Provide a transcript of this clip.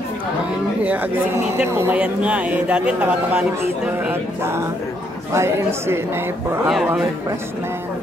I'm here again. Si Peter pumayat nga eh. Dati taba-taba ni Peter eh. At the YMCA for our refreshment.